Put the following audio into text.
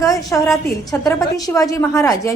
शहरातील छत्रपती शिवाजी महाराज.